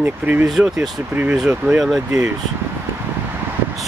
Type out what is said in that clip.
Привезет, если привезет, но я надеюсь.